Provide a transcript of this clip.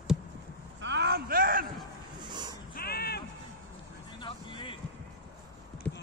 Sam, vent! Sam!